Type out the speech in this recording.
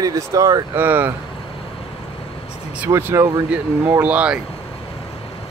Ready to start switching over and getting more light.